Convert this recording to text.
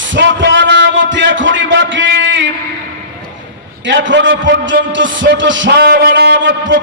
ছোট আলামতি এখনই বাকি, এখনো পর্যন্ত ছোট সব আলামত।